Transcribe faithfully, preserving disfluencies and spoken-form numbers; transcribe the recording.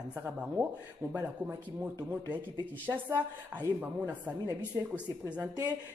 Nzaka bango, mobali akomaki moto moto, ayaki mpe Kinshasa, ayemba mo na famille na biso, ayaki kose présenter.